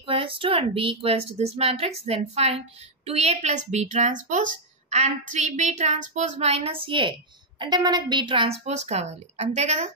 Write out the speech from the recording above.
Equals to and B equals to this matrix, then find 2A plus B transpose and 3B transpose minus A. అంటే మనకు B transpose కావాలి, అంతే కదా.